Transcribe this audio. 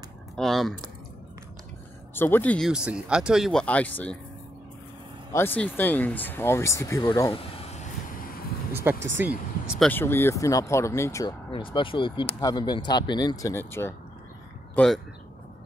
So what do you see? I tell you what I see. I see things obviously people don't expect to see, especially if you're not part of nature, and especially if you haven't been tapping into nature. But